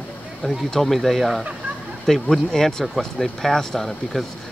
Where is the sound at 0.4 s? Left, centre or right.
Centre.